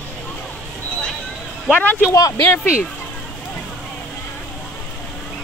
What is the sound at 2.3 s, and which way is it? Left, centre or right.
Speech, left.